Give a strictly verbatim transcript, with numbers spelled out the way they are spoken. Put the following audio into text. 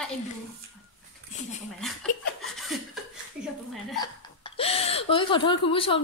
เอ็นดู เกี่ยวตรงไหนนะ เกี่ยวตรงไหนนะ โอ้ยขอโทษคุณผู้ชม